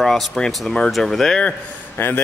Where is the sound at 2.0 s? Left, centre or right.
Left.